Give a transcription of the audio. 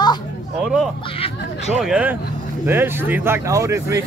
Oder? Schon, gell? Die sagt auch, das